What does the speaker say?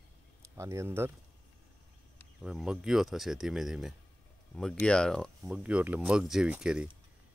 આની અંદર હવે મગિયો થશે ધીમે ધીમે. મગિયો એટલે મગ જેવી કેરી.